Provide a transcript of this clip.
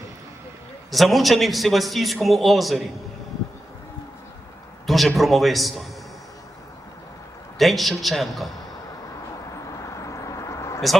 Замучений в Севастійському озері. Дуже промовисто. День Шевченка. Ми з